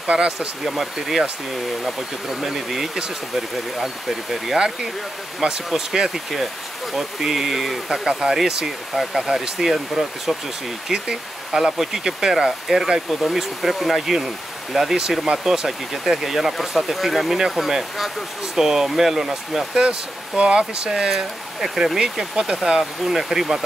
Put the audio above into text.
Παράσταση διαμαρτυρίας στην αποκεντρωμένη διοίκηση, στον αντιπεριφερειάρχη. Μας υποσχέθηκε ότι θα καθαριστεί εν πρώτης όψεως η Κοίτη, αλλά από εκεί και πέρα έργα υποδομής που πρέπει να γίνουν, δηλαδή σειρματόσακοι και τέτοια για να προστατευτεί, να μην έχουμε στο μέλλον, ας πούμε, αυτές, το άφησε εκκρεμή και πότε θα βγουν χρήματα.